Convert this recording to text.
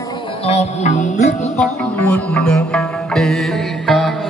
Ngọt nước có nguồn để cả.